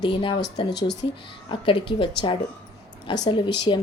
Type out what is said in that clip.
దీనావస్థను చూసి అక్కడికి వచ్చాడు. అసలు విషయం.